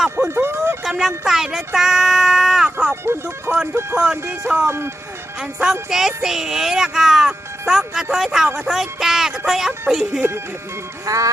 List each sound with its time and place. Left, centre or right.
0.2 s a sound: right
0.9 s speech: centre
2.9 s speech: right
5.9 s speech: centre
11.0 s music: right